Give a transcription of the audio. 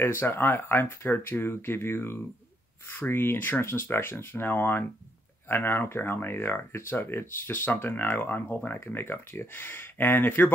Is that I'm prepared to give you free insurance inspections from now on, and I don't care how many there are. It's just something I'm hoping I can make up to you. And if you're